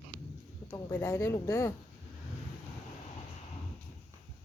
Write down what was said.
บ่ต้องไปใดเด้อลูกเด้อ